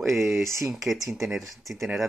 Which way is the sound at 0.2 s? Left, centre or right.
Right.